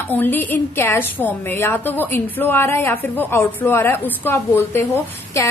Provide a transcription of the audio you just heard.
Only in cash form में, या तो वो इनफ्लो आ रहा है या फिर वो आउटफ्लो आ रहा है, उसको आप बोलते हो।